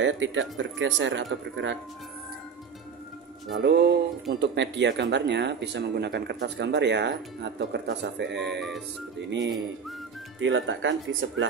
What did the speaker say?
Tidak bergeser atau bergerak. Lalu untuk media gambarnya bisa menggunakan kertas gambar ya, atau kertas HVS seperti ini. Diletakkan di sebelah.